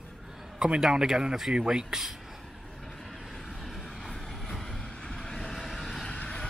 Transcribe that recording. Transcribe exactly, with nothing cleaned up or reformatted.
Coming down again in a few weeks.